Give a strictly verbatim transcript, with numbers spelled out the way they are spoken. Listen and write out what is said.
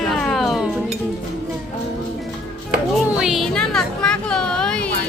วอุ้ยน่ารักมากเลย